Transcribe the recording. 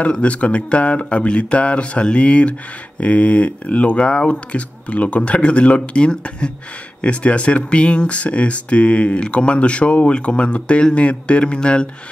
Desconectar, habilitar, salir, logout, que es lo contrario de login, hacer pings, el comando show, el comando telnet, terminal.